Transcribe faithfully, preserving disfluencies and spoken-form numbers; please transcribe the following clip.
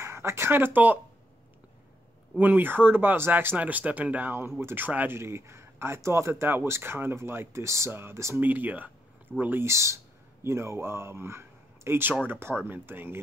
I kind of thought when we heard about Zack Snyder stepping down with the tragedy, I thought that that was kind of like this, uh, this media release, you know, um, H R department thing. You